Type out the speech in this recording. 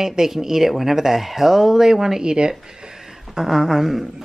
They can eat it whenever the hell they want to eat it.